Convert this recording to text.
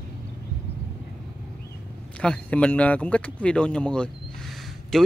Thôi thì mình cũng kết thúc video nha mọi người. Chủ